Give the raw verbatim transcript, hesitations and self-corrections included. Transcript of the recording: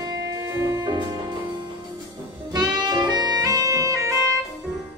(no speech)